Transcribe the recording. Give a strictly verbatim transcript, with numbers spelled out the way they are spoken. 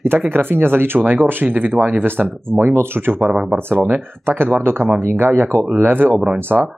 I tak jak Rafinha zaliczył najgorszy indywidualnie występ w moim odczuciu w barwach Barcelony, tak Eduardo Camavinga jako lewy obrońca.